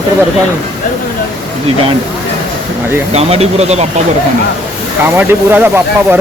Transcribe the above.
तर बर्फानी. तुझी गांड. माझी कामाठीपुराचा बाप्पा बर्फाने. कामाठीपुराचा बाप्पा.